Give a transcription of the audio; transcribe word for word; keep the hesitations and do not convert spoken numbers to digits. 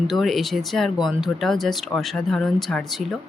সুন্দর এসেছে আর গন্ধটাও জাস্ট অসাধারণ ছাড়ছিল।